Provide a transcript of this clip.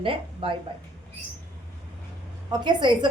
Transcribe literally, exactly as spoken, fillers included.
Bye bye. Okay, size.